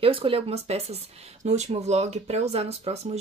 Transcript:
Eu escolhi algumas peças no último vlog pra usar nos próximos